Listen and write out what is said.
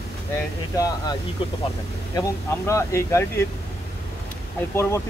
এটা করতে পারবেন। এবং আমরা এই গাড়িটির পরবর্তী।